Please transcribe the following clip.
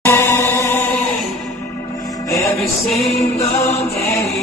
Every single day.